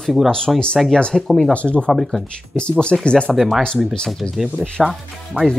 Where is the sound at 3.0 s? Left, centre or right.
Left.